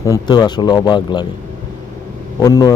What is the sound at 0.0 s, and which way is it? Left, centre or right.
Speech, centre.